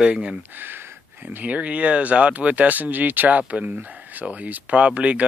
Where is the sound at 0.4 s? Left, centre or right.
Right.